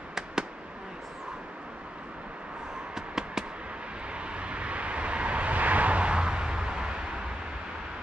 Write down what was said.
Nice.